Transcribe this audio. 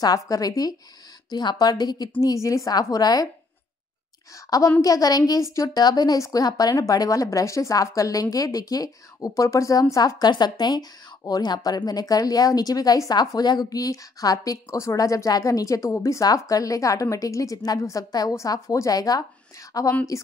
साफ़ कर रही थी। तो यहाँ पर देखिए कितनी ईजीली साफ़ हो रहा है। अब हम क्या करेंगे, इस जो टब है ना इसको यहाँ पर है ना बड़े वाले ब्रश से साफ़ कर लेंगे। देखिए ऊपर ऊपर से हम साफ़ कर सकते हैं और यहाँ पर मैंने कर लिया है। और नीचे भी गाइस साफ़ हो जाएगा क्योंकि हार्पिक और सोडा जब जाएगा नीचे तो वो भी साफ़ कर लेगा ऑटोमेटिकली, जितना भी हो सकता है वो साफ़ हो जाएगा। अब हम इस